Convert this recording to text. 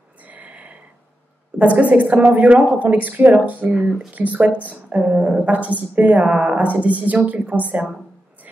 Parce que c'est extrêmement violent quand on l'exclut alors qu'il souhaite participer à ces décisions qui le concernent.